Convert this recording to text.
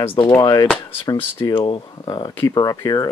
Has the wide spring steel keeper up here.